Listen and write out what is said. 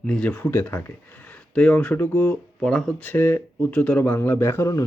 নিজে ফুটে থাকে। তো এই অংশটুকু পড়া হচ্ছে উচ্চতর বাংলা ব্যাকরণ।